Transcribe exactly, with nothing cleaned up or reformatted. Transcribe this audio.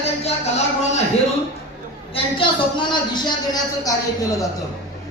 त्यांच्या कलागुणांना हेरून त्यांच्या स्वप्नांना दिशा देण्याचं कार्य केलं जातं.